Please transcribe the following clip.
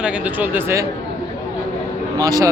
কিন্তু চলতেছে মাশাআল্লাহ।